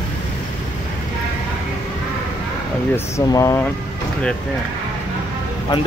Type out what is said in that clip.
अब ये सामान लेते हैं। अंदर।